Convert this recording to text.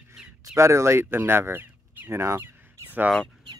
It's better late than never, you know? So